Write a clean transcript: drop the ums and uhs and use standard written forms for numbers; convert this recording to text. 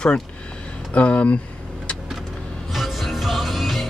Different.